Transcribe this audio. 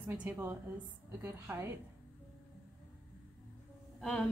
My table is a good height.